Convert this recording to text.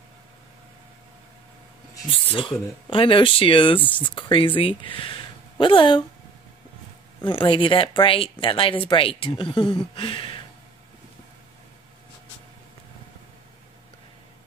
She's flipping it. I know she is. It's crazy. Willow. Lady, that light is bright.